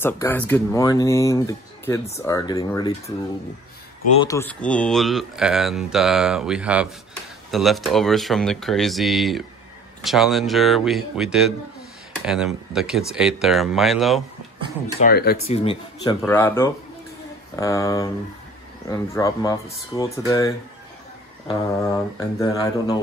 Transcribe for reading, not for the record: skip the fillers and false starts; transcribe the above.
What's up, guys? Good morning. The kids are getting ready to go to school, and we have the leftovers from the crazy challenger we did, and then the kids ate their Milo. Sorry, excuse me, Champorado. And drop them off at school today. And then I don't know.